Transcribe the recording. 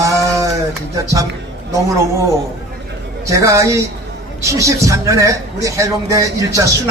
아, 진짜 참 너무너무 제가 이 73년에 우리 해병대 1차.